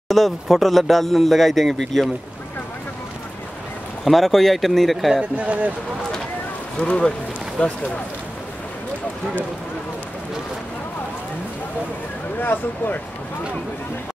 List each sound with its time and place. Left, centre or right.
0.1 s speech: centre
4.0 s speech: centre
5.2 s speech: right
6.8 s speech: centre
12.4 s speech: left